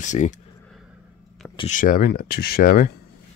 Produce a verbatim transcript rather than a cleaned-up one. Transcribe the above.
See. Not too shabby, not too shabby.